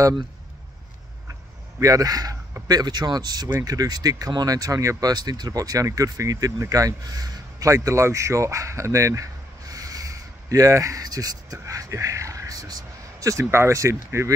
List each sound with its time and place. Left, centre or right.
1.8 s speech: right
2.7 s speech: right
5.1 s a man's voice: right